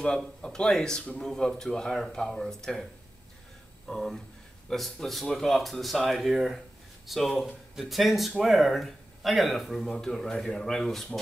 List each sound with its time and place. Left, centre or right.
0.0 s speech: centre